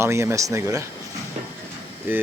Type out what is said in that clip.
Malın yemesine göre.